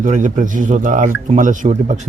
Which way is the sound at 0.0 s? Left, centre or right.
Right.